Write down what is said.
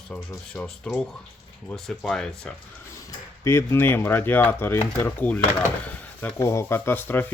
Вже все, струх висипається. Під ним радіатор інтеркулера такого катастрофічного.